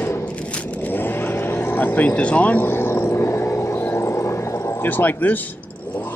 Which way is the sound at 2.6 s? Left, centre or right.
Left.